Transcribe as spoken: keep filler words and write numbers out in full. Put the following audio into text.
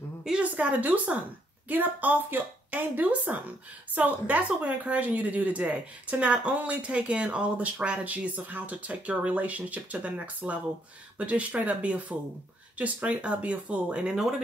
Mm-hmm. You just gotta do something. Get up off your and do something. So that's what we're encouraging you to do today, to not only take in all of the strategies of how to take your relationship to the next level, but just straight up be a fool. Just straight up be a fool. And in order to